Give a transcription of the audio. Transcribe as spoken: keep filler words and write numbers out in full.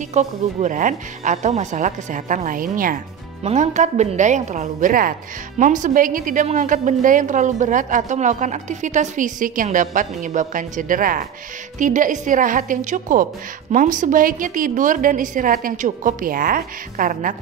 Risiko keguguran atau masalah kesehatan lainnya. Mengangkat benda yang terlalu berat. Mom sebaiknya tidak mengangkat benda yang terlalu berat atau melakukan aktivitas fisik yang dapat menyebabkan cedera. Tidak istirahat yang cukup. Mom sebaiknya tidur dan istirahat yang cukup ya, karena